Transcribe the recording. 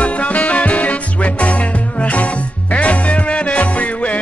A man can swear, everywhere and everywhere.